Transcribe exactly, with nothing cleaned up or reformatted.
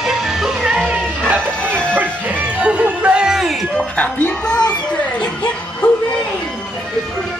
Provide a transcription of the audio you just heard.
Hooray! Happy birthday! Hooray! Happy birthday! Hip hip hooray!